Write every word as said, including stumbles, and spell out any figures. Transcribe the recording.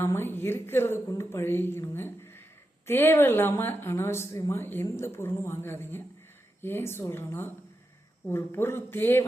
நாம் இருக்கிறத கொண்டு பழகிக்கணுங்க. தேவையில்லாமல் அனாவசியமாக எந்த பொருளும் வாங்காதீங்க. ஏன் சொல்கிறேன்னா, ஒரு பொருள் தேவை.